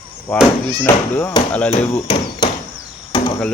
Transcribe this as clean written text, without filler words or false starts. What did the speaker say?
వాళ్ళు చూసినప్పుడు అలా లేవు. ఒక.